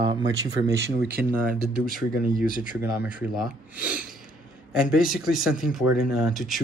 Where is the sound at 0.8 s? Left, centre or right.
Right.